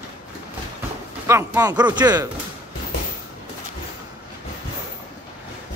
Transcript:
빵빵, 그렇지.